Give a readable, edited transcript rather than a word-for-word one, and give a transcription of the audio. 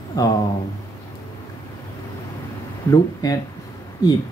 Look at it.